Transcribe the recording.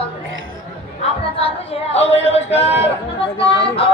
आपला चालू आहे. अहो बाई, नमस्कार. नमस्कार.